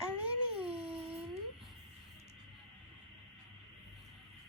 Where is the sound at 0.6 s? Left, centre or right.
Centre.